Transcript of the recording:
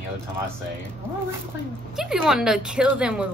Every time I say, oh, You be wanting to kill them with